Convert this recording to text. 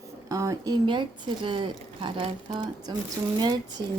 이 멸치를 갈아서 좀 중멸치.